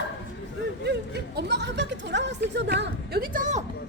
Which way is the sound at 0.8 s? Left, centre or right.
Right.